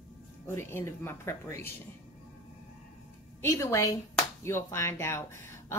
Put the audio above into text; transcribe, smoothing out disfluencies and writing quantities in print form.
Or the end of my preparation. Either way, you'll find out.